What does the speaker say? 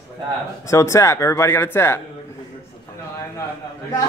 Tap. So tap. Everybody got a tap. No, I'm not.